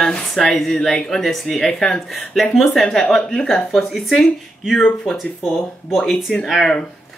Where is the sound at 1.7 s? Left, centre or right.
Centre.